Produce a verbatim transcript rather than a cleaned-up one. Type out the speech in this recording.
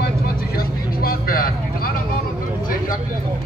Zweiundzwanzig Jasmin Schwanberg, die dreihundertneunundfünfzig Jacqueline.